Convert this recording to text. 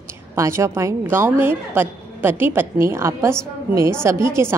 पांचवा पॉइंट, गांव में पति पत्नी आपस में सभी के साथ।